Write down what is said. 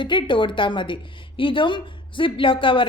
ഇട്ട് കൊടുത്താൽ മതി. ഇതും സിപ്പ് ലോക്ക് cover.